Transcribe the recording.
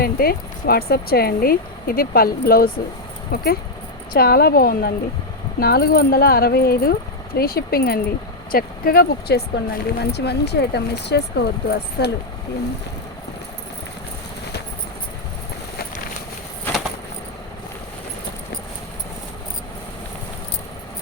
అంటే వాట్సాప్ చేయండి. ఇది బ్లౌజ్. ఓకే, చాలా బాగుందండి. 465 ఫ్రీ షిప్పింగ్ అండి. చక్కగా బుక్ చేసుకోండి. మంచి మంచి ఐటమ్ మిస్ చేసుకోవద్దు అస్సలు.